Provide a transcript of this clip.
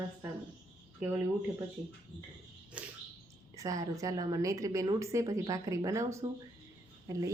નાસ્તામાં કે ઓલી ઉઠે પછી? સારું, ચાલો, આમાં નેત્રીબેન ઉઠશે પછી ભાખરી બનાવશું એટલે.